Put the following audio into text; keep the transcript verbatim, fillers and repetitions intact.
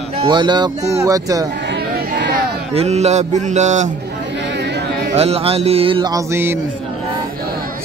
Wala quwwata illa billah al-aliyil azim.